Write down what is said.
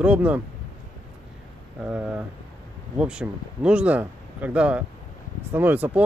Подробно. В общем, нужно, когда становится плохо,